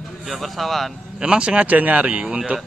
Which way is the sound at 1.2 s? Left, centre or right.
Right.